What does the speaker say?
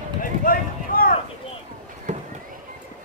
Hey, play.